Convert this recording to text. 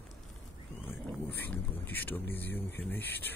Ich glaube, viel bringt die Stabilisierung hier nicht.